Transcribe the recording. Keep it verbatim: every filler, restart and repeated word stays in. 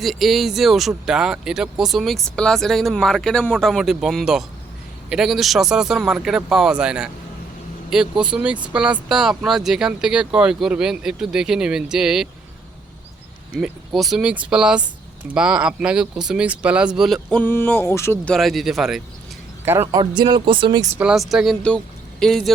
যে এই যে ওষুধটা, এটা কোসোমিক্স প্লাস, এটা কিন্তু মার্কেটে মোটামুটি বন্ধ, এটা কিন্তু সচরাচর মার্কেটে পাওয়া যায় না। এই কোসোমিক্স প্লাসটা আপনারা যেখান থেকে ক্রয় করবেন একটু দেখে নেবেন যে কোসোমিক্স প্লাস বা আপনাকে কোসোমিক্স প্লাস বলে অন্য ওষুধ ধরাই দিতে পারে, কারণ অরিজিনাল কোসোমিক্স প্লাসটা কিন্তু এই যে।